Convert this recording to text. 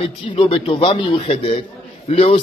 Lo betova miyuchedet.